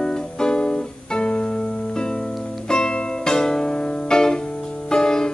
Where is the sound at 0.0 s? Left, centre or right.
Centre.